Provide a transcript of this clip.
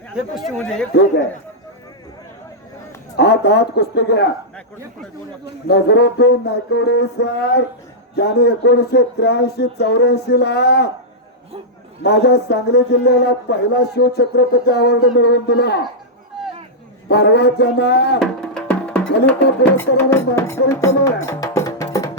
हे कुस्ती म्हणजे एक. ठीक आहे, आत आत कुस्ती घ्या. नजरुद्दीन नायकवडे सर, ज्याने 1983-84 ला माझ्या सांगली जिल्ह्याला पहिला शिवछत्रपती अवॉर्ड मिळवून दिला. परवा ज्यांना खलिफा पुरस्काराने मानकरी केलं.